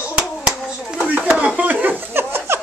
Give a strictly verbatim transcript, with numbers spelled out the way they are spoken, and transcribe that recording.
Holy cow.